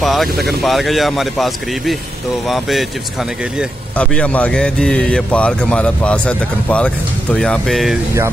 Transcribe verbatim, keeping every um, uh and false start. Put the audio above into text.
Park, Deccan park है यह हमारे पास करीब ही, तो वहाँ पे चिप्स खाने के लिए अभी हम आ गए हैं जी। ये पार्क हमारा पास है, दक्कन पार्क। तो यहाँ पे यहाँ।